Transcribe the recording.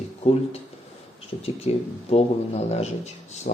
Культ, що тільки Богові належить слава.